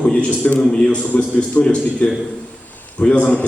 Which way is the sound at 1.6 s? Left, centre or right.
Left.